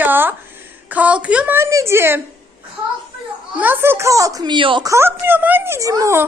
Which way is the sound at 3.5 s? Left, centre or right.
Right.